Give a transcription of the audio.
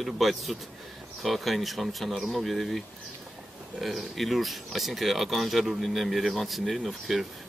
Բայց զուտ քաղաքային իշխանության առումով երևի ի լուր, այսինքն ականջալուր լինեմ երևանցիներին, ովքեր